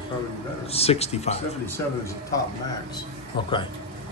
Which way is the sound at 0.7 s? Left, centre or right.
Centre.